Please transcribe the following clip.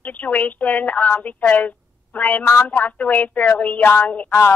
situation because my mom passed away fairly young.